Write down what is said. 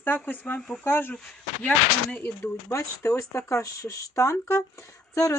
Так ось вам покажу, як вони йдуть. Бачите, ось така штанка. Зараз.